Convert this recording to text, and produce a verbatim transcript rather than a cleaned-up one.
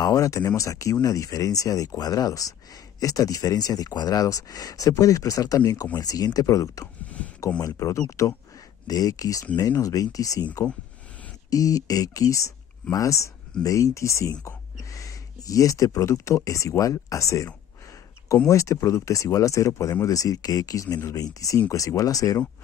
Ahora tenemos aquí una diferencia de cuadrados. Esta diferencia de cuadrados se puede expresar también como el siguiente producto, como el producto de x menos veinticinco y x más veinticinco. Y este producto es igual a cero. Como este producto es igual a cero, podemos decir que x menos veinticinco es igual a cero.